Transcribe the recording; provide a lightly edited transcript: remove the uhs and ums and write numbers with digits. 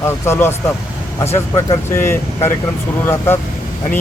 चालू असतात, अशाच प्रकारचे कार्यक्रम सुरू राहतात आणि.